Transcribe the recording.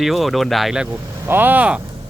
รีโวโดนด่าอีกแล้วกูอ๋อ